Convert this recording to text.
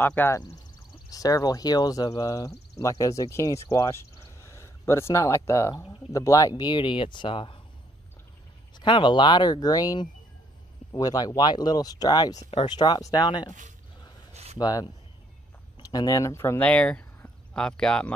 I've got several hills of like a zucchini squash, but it's not like the Black Beauty. It's kind of a lighter green with like white little stripes or stripes down it. And then from there, I've got